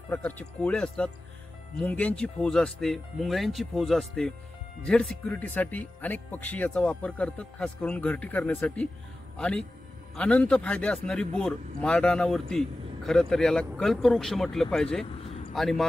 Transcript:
प्रकारचे कोळे असतात, मुंग्यांची फौज असते, मुंगळ्यांची फौज असते. झेड सिक्युरिटीसाठी अनेक पक्षी याचा वापर करतात, खास करून घरटी करण्यासाठी. आणि अनंत फायदे असणारी बोर माळरानावरती, खरं तर याला कल्पवृक्ष म्हटलं पाहिजे. आणि.